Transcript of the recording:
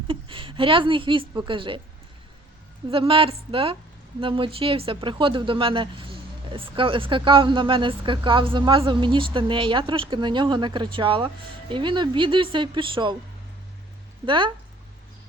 Грязний хвіст покажи. Замерз, да? Намочився, приходив до мене, скакав на мене, скакав, замазав мені штани, я трошки на нього накричала, і він обідився і пішов. Да?